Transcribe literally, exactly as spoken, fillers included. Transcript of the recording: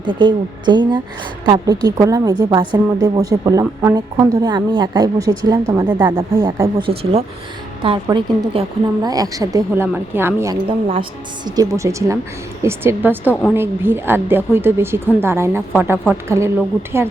থেকেই উঠছেই না। তারপরে কী করলাম, এই যে বাসের মধ্যে বসে পড়লাম। অনেকক্ষণ ধরে আমি একাই বসেছিলাম, তোমাদের দাদাভাই একাই বসেছিল। তারপরে কিন্তু এখন আমরা একসাথে হলাম আর কি। আমি একদম লাস্ট সিটে বসেছিলাম। স্টেট বাস তো অনেক ভিড়, আর দেখোই তো বেশিক্ষণ দাঁড়ায় না, ফটাফট খালি লোক উঠে আর।